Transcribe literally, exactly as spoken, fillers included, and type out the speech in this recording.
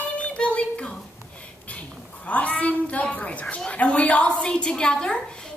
Billy Goat came crossing the bridge. And we all say together,